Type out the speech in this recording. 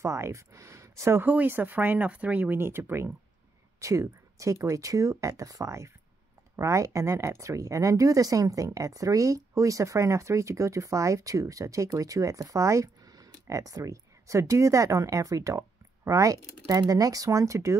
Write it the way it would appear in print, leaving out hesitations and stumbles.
5. So who is a friend of 3 we need to bring? 2. Take away 2 at the 5, right? And then at 3. And then do the same thing. At 3, who is a friend of 3 to go to 5? 2. So take away 2 at the 5, at 3. So do that on every dot, right? Then the next one to do